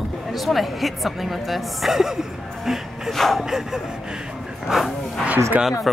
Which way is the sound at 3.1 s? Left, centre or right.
Centre.